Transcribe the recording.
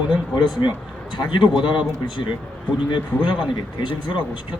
버렸으며 자기도 못 알아본 글씨를 본인의 보좌관에게 대신 쓰라고 시켰다.